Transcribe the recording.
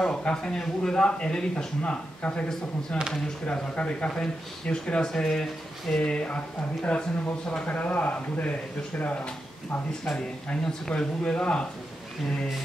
Claro, Kafen helburua da elebitasuna. Kafek ez du funtzionatzen euskeraz bakarrik. Kafen euskeraz argitaratzen duen gauza bakarra da gure euskera aldizkarie. Gainontzeko helburua da.